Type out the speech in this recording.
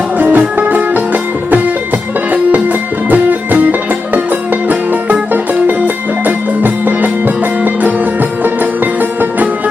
(no speech)